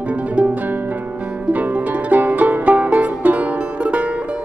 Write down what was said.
(no speech)